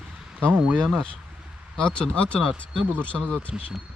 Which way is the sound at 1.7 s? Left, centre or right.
Left.